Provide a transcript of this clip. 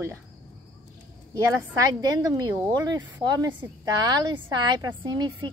E ela sai dentro do miolo e forma esse talo e sai pra cima e fica.